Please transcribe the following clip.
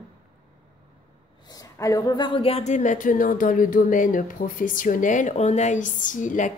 Alors, on va regarder maintenant dans le domaine professionnel. On a ici la